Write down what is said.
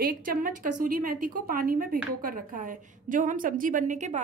1 चम्मच कसूरी मेथी को पानी में भिगो कर रखा है, जो हम सब्जी बनने के बाद।